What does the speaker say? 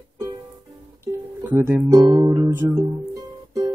그댄 모르죠.